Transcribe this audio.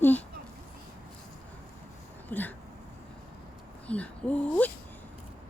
นี่ พุ้นน่ะ พุ้นน่ะ โอ้ย